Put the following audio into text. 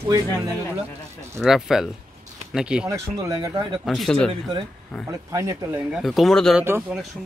ওই লেহেঙ্গাগুলো রাফেল নাকি? অনেক সুন্দর লেহেঙ্গাটা, এটা অনেক সুন্দর। ভিতরে অনেক ফাইন একটা লেহেঙ্গা। কোমরে ধরো তো। অনেক সুন্দর।